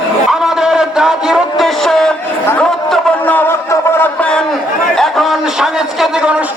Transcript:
আমাদের জাতির উদ্দেশ্যে গুরুত্বপূর্ণ বক্তব্য রাখবেন। এখন সাংস্কৃতিক অনুষ্ঠান।